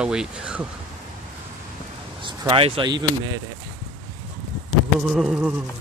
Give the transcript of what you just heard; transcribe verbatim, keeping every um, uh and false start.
A week. Surprised I even made it.